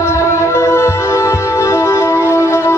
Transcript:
(no speech)